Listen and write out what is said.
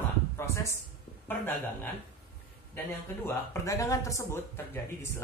Proses perdagangan, dan yang kedua, perdagangan tersebut terjadi di